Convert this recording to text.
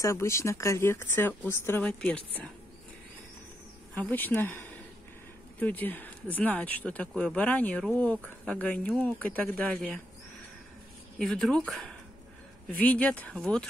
Обычно коллекция острого перца. Обычно люди знают, что такое бараний рог, огонек и так далее. И вдруг видят вот.